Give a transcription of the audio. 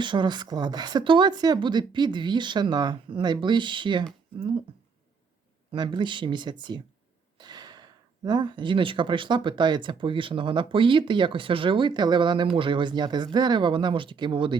Що розклад? Ситуація буде підвішена найближчі місяці. Да? Жіночка прийшла, питається повішеного напоїти, якось оживити, але вона не може його зняти з дерева, вона може тільки йому води.